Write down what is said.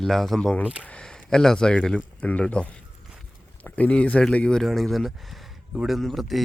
എല്ലാ സംഭവങ്ങളും എല്ലാ സൈഡിലും ഉണ്ട് കേട്ടോ. ഇനി ഈ സൈഡിലേക്ക് വരികയാണെങ്കിൽ തന്നെ ഇവിടെ ഒന്നും പ്രത്യേകിച്ച്.